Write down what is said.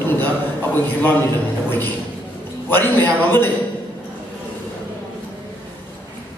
ꯃꯇꯨꯡꯗ ꯑꯩꯈꯣꯏꯒꯤ ꯍꯦꯃꯥꯝ ꯅꯤꯂꯃꯅꯤꯅ ꯑꯣꯏꯈꯤ꯫ ꯋꯥꯔꯤ ꯃꯌꯥꯝ ꯑꯃ ꯂꯩ꯫